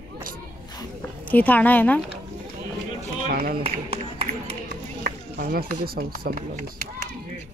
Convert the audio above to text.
ही थाणा आहे ना? ठाणा नसेल, ठाणा असतं ते संपला विषय.